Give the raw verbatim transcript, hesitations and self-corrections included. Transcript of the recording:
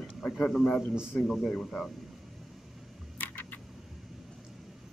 I couldn't imagine a single day without you.